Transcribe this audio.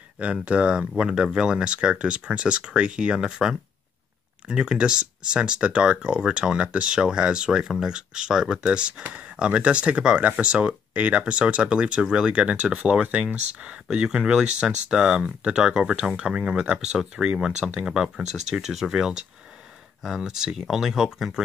And one of the villainous characters, Princess Kraehe, on the front. And you can just sense the dark overtone that this show has right from the start with this. It does take about 8 episodes, I believe, to really get into the flow of things. But you can really sense the dark overtone coming in with episode 3 when something about Princess Tutu is revealed. Let's see. Only hope can bring